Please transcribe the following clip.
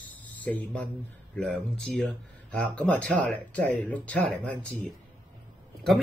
4蚊兩支啦，嚇，咁啊70零，即係六七廿零蚊一支嘅。咁。